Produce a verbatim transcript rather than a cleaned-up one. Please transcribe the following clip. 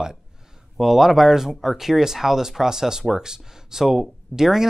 Well, a lot of buyers are curious how this process works. So during an